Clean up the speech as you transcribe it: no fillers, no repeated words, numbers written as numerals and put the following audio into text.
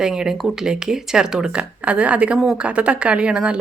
തേങ്ങയുടെയും കൂട്ടിലേക്ക് ചേർത്ത് കൊടുക്കുക. അത് അധികം മൂക്കാത്ത തക്കാളിയാണ് നല്ലത്.